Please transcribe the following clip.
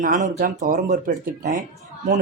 400 gram துவரம்பருப்பு எடுத்துக்கிட்டேன். 3.